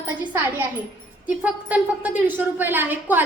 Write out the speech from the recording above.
आता जी साडी आहे ती फक्त आणि फक्त 150 रुपयाला आहे.